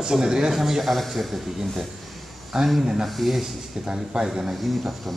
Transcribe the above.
Συνεδριάσαμε, αλλά ξέρετε τι γίνεται. Αν είναι να πιέσεις και τα λοιπά για να γίνει το αυτό.